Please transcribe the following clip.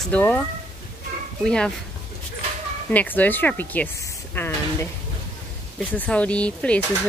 Door, we have next door is Tropikist, and this is how the place is.